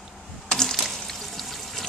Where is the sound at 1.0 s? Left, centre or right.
Centre.